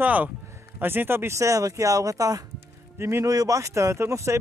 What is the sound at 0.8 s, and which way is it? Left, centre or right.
Speech, right.